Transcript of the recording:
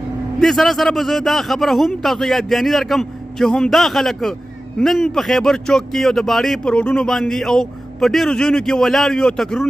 دې سره سره به زه دا خبره هم تاسو یاد دهاني درکم چې همدا خلک نن په خیبر چوک کې او د باړې په روډونو باندې او په ډېرو ځایونو کې ولاړ وي او تقریرونه.